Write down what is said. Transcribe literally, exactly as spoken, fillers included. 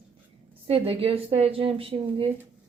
Size de göstereceğim şimdi.